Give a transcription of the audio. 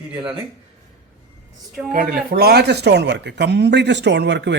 മെറ്റീരിയലാണ്. കണ്ടില്ലേ? ഫുള്ളായിട്ട് stone work, complete stone work.